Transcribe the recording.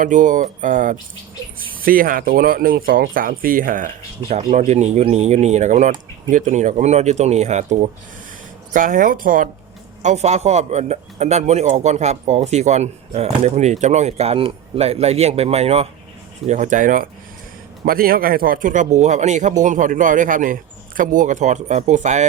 อยู่ สี่ห้าตัวเนาะหนึ่งสองสามสี่ห้าครับน็อตอยู่นี่อยู่นี่อยู่นี่แล้วก็น็อตยึดตรงนี้แล้วก็น็อตยึดตรงนี้ห้าตัว ก็ให้เขาถอดเอาฝาครอบอันด้านบนนี้ออกก่อนครับออกสี่ก่อนอันนี้ผมนี่จำลองเหตุการณ์ไล่เลี่ยงไปใหม่เนาะเดี๋ยวเข้าใจเนาะ มาที่เขาก็ให้ถอดชุดคาบูครับอันนี้คาบูผมถอดเรียบร้อยด้วยครับนี่คาบูก็ถอดปูสาย